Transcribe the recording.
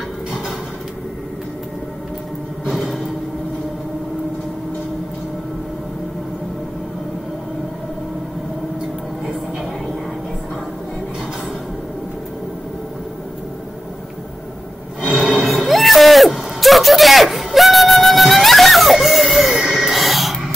This area is off limits. No! Don't you dare! No, no, no, no, no, no, no!